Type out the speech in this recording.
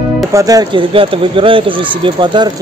Подарки, ребята выбирают уже себе подарки.